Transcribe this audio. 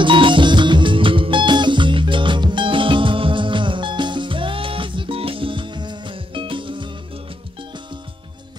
(no speech)